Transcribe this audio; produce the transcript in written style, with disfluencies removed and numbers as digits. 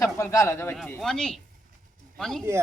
ચપ્પલ ગાલો છે વચ્ચે. કોની? કોની?